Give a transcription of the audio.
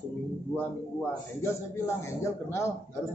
Seminggu 2 mingguan. Angel saya bilang, Angel kenal harus.